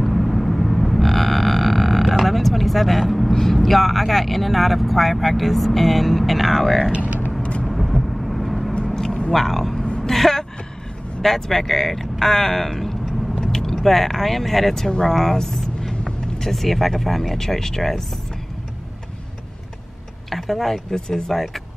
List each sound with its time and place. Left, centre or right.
0.0 s vehicle: centre
3.5 s speech: centre
7.6 s vehicle: centre
8.9 s a sound: left
9.3 s vehicle: centre
10.0 s a sound: centre
11.2 s speech: centre
16.5 s speech: centre
20.2 s speech: centre